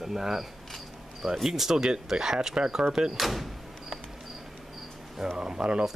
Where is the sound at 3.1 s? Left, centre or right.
Centre.